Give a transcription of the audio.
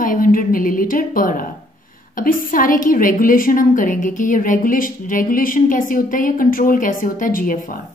500 millilitre per hour. अब इस सारे की रेगुलेशन हम करेंगे कि ये रेगुलेशन कैसे होता है या कंट्रोल कैसे होता है GFR।